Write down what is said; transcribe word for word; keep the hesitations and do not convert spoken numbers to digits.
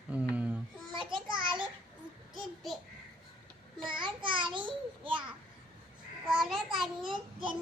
ഉം. ഉമ്മത്തെ കാലി കുത്തിട്ട് മാ കാലി കൊറേ കഞ്ഞി.